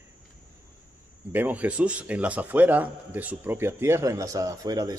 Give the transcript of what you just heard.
Vemos Jesús en las afueras de su propia tierra, en las afueras de